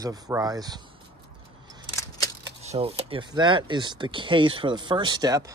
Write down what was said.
Of rise. So if that is the case for the first step,